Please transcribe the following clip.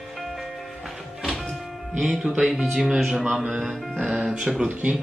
I tutaj widzimy, że mamy przegródki.